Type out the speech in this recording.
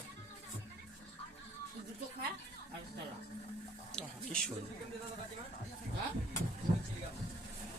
দুটো খা আর একটা রাখ। কি সুন্দর। হ্যাঁ।